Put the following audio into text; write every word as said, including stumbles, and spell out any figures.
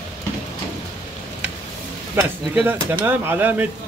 بس كده تمام. علامة.